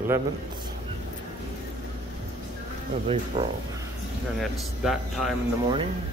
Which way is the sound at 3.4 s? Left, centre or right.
Centre.